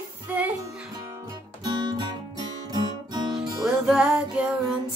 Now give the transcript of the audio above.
Thing. Will the guarantee?